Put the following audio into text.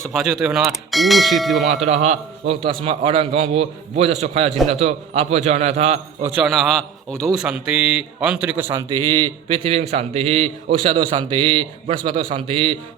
ভাজতে না উশীতিব মাতরः ও তস্মা অরঙ্গমো বোজস্য ক্ষয় জিন্দত আপজনথা ও চরণাः ও দৌ শান্তি অন্তরিক শান্তি পৃথিবী শান্তি ঔষধ শান্তি বৃহস্পত শান্তি।